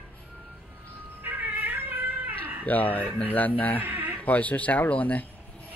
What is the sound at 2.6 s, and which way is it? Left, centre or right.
Speech, left.